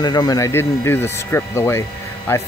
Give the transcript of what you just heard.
Them, and I didn't do the script the way I